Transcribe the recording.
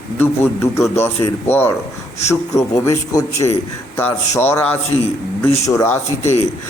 দুপুর 2:10-এর পর শুক্র প্রবেশ করছে তার স্বরাশি বৃষ রাশিতে।